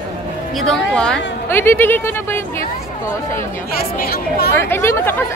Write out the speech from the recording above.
You don't want? Uy, bibigay ko na ba yung gifts ko sa inyo? Yes, may angpaw. Or, hindi, magkakas.